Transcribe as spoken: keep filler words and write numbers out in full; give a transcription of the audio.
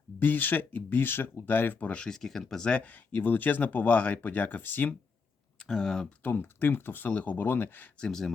Більше і більше ударів по рашистських Н П З. І величезна повага і подяка всім е, тим, хто в силах оборони цим займається.